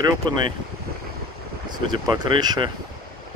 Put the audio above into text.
Трепанный, судя по крыше.